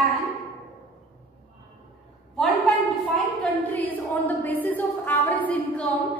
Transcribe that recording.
World Bank define countries on the basis of average income.